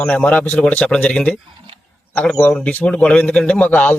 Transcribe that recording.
మన ఎంఆర్ ఆఫీసులో కూడా చెప్పడం జరిగింది. అక్కడ డిస్ప్యూట్ గొడవ ఎందుకంటే మాకు.